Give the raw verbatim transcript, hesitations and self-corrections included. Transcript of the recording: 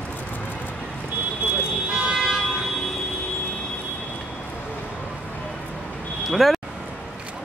अरे।